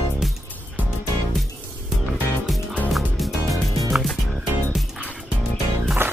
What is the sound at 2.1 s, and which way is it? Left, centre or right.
Music, centre.